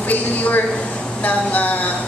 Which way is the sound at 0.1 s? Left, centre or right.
Left.